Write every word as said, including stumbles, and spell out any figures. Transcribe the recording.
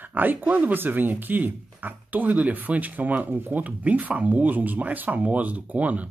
Aí quando você vem aqui, a Torre do Elefante, que é uma, um conto bem famoso, um dos mais famosos do Conan.